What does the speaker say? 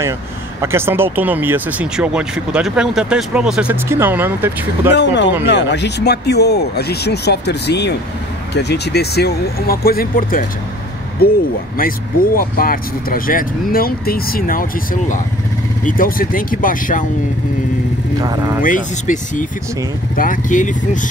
A questão da autonomia, você sentiu alguma dificuldade? Eu perguntei até isso pra você, você disse que não, né? Não teve dificuldade com a autonomia, né? Não, a gente mapeou, a gente tinha um softwarezinho que a gente desceu. Uma coisa importante, boa, mas boa parte do trajeto não tem sinal de celular. Então você tem que baixar um Waze específico, tá? Que ele funciona.